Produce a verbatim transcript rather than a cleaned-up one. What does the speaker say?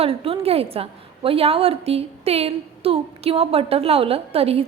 पलटून घ्यायचा व यावरती तेल, तूप किंवा बटर लावलं तरीही.